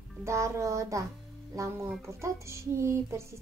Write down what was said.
Dar da, l-am purtat și persistă.